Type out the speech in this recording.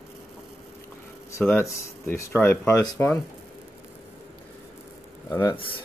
So that's the Australia Post one, and that's